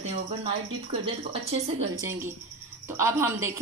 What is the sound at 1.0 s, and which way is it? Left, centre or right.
Speech, centre.